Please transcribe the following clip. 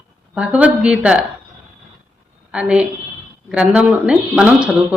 భగవద్గీత అనే గ్రంథంని మనం చదువుకుంటున్నాం.